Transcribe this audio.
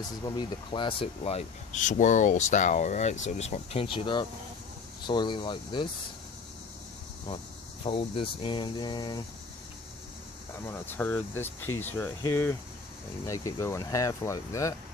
This is going to be the classic like swirl style, right? So I'm just going to pinch it up slowly like this. I'm going to fold this end in. I'm going to turn this piece right here and make it go in half like that.